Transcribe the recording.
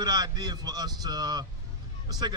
Good idea for us to let's take a